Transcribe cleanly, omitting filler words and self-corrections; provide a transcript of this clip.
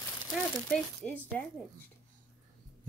Now the face is damaged.